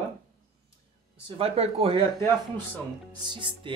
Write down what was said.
Você vai percorrer até a função sistema.